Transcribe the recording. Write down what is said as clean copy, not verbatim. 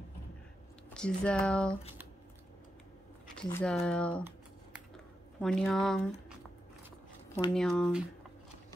Giselle, Giselle, Wonyoung, Wonyoung.